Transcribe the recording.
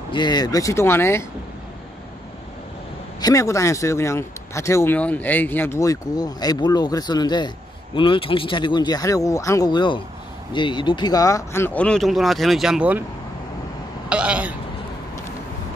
이제 며칠 동안에 헤매고 다녔어요. 그냥 밭에 오면 에이 그냥 누워있고 에이 몰라 그랬었는데 오늘 정신 차리고 이제 하려고 하는 거고요. 이제 이 높이가 한 어느 정도나 되는지 한번.